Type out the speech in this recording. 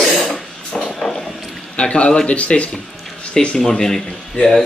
I like it's tasty. It's tasty more than anything. Yeah.